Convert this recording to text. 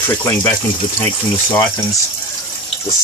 Trickling back into the tank from the siphons. The